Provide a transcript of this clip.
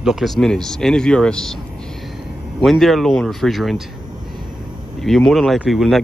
Ductless minis, any VRFs, when they're low on refrigerant, you more than likely will not